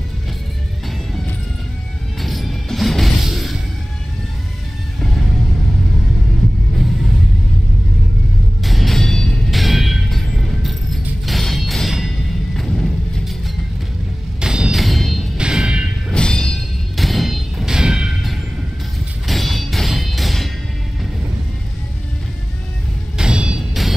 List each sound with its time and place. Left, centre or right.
2.2 s music: centre
8.6 s vehicle: centre
9.5 s music: centre
14.4 s music: centre
14.7 s music: centre
15.3 s music: centre
16.1 s music: centre
16.9 s a sound: centre
17.7 s music: centre
19.2 s music: centre
23.1 s vehicle: centre